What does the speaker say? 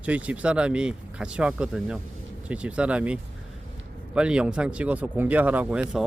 저희 집사람이 같이 왔거든요. 저희 집사람이 빨리 영상 찍어서 공개하라고 해서.